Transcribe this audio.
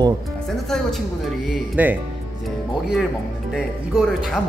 샌드타이거 친구들이 네. 이제 먹이를 먹는데 이거를 다